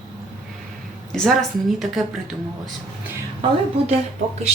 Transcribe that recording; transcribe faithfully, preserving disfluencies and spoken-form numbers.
І зараз мені таке придумалося. Але буде поки.